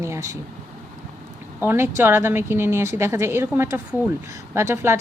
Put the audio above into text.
নিয়ে আসি, অনেক চড়া দামে কিনে নিয়ে আসি। দেখা যায় এরকম একটা ফুল বা একটা ফ্ল্যাট।